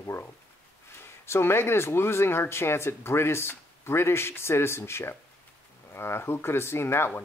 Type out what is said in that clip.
World. So Meghan is losing her chance at British citizenship. Who could have seen that one?